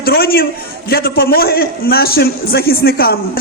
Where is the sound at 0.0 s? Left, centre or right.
Left.